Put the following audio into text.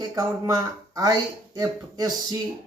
એકાઉન્ટમાં IFSC.